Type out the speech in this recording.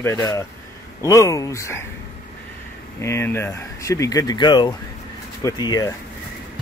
At Lowe's, and should be good to go. Let's put the